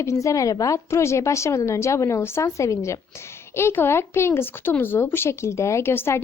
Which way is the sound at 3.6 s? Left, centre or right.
Left.